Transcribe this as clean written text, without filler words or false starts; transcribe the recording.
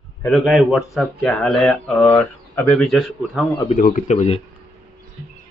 Hello guys, WhatsApp, क्या हाल है? और अभी अभी जस्ट उठा हूँ। अभी देखो कितने बजे।